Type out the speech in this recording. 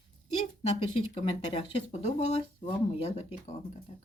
І напишіть в коментарях, чи сподобалась вам моя запіканка така.